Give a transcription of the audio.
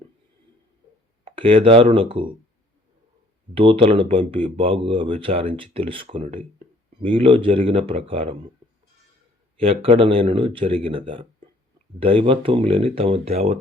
కేదారునకు దూతలను పంపి బాగుగా విచారించి తెలుసుకొనుడి. మీలో జరిగిన ప్రకారము ఎక్కడనైనను జరిగినదా? దైవత్వం లేని తమ దేవత.